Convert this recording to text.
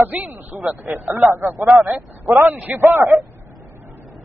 अजीम सूरत है, अल्लाह का कुरान है, कुरान शिफा है।